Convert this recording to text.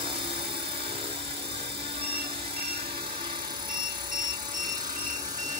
(no speech)